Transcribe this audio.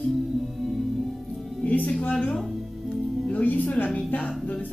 Ese cuadro lo hizo la mitad donde.